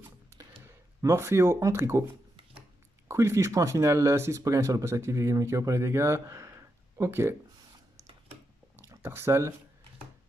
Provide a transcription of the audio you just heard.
Morpheo en tricot. Qwilfish point final, 6 Pokémon sur le poste actif et Mikio pour les dégâts. Ok. Tarsal.